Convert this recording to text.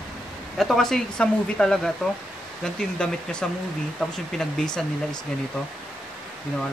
Ito kasi sa movie talaga to. Ganito yung damit niya sa movie. Tapos yung pinagbasean nila is ganito. Ginawa.